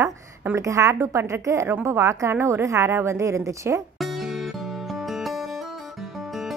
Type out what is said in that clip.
நம்மளுக்கு hair two பண்ணுறதுக்கு ரொம்ப வாக்கான ஒரு ஹேராக வந்து இருந்துச்சு.